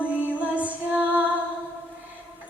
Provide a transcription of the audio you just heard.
Молилася.